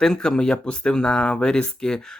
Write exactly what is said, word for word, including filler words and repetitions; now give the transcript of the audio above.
Я пустив на вирізки.